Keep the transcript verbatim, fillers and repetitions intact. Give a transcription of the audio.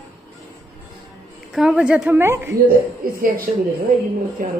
कहाँ बजा था मैक? ये इसके एक्शन देखना, ये मैं तैयार।